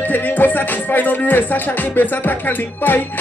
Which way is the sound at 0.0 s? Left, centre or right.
Left.